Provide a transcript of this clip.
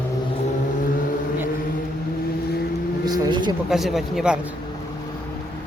Nie. Mogę swoje życie pokazywać nie bardzo.